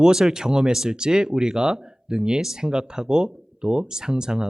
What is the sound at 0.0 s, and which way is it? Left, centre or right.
Speech, centre.